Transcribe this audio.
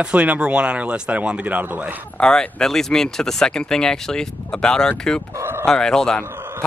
Definitely number one on our list that I wanted to get out of the way. All right, that leads me into the second thing actually about our coop. All right, hold on.